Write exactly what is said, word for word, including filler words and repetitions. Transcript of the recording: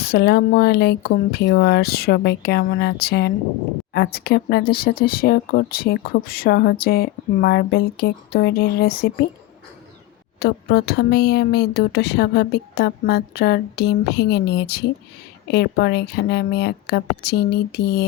আসসালামু আলাইকুম ভিউয়ার্স, সবাই কেমন আছেন? আজকে আপনাদের সাথে শেয়ার করছি খুব সহজে মার্বেল কেক তৈরির রেসিপি। তো প্রথমেই আমি দুটো স্বাভাবিক তাপমাত্রার ডিম ভেঙে নিয়েছি। এরপর এখানে আমি এক কাপ চিনি দিয়ে।